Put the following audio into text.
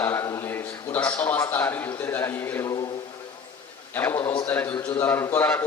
করলেন, গোটা সমাজ তার বিরুদ্ধে দাঁড়িয়ে গেল। এমন অবস্থায় ধৈর্য ধারণ করা।